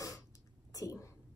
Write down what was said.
Tea.